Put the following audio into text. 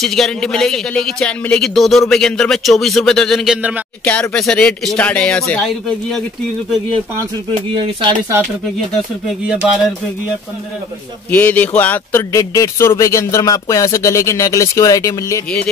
चीज गारंटी मिलेगी, गले की चैन मिलेगी 2-2 रुपए के अंदर में, 24 रुपए दर्जन के अंदर में। क्या रुपए से रेट स्टार्ट है यहाँ से? 2.5 रुपए की है, 3 रुपए की है, 5 रुपए की है, 7.5 रुपए की है, 10 रुपए की है, 12 रुपए की है, 15 रुपए की है। ये देखो आप तो 150-150 रुपए के अंदर में आपको यहाँ से गले के नेकलेस की वैरायटी मिल रही है। ये।